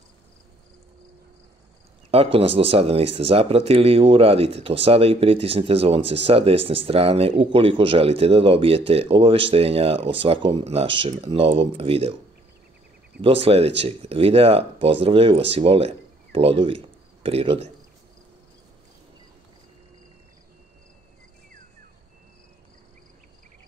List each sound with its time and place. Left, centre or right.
2.0 s speech: right
13.2 s speech: right